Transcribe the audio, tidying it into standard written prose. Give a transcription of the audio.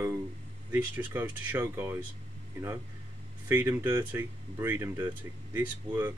This just goes to show, guys, you know, feed them dirty, breed them dirty. This works.